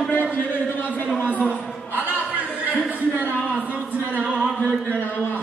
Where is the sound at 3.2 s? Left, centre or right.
Left.